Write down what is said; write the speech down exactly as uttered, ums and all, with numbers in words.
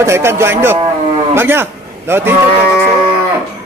Có thể cân cho anh được bác nhá. Rồi tí cho bác số.